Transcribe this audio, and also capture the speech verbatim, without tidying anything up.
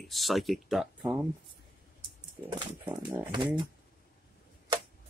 Psychic dot com. Go ahead and find that here.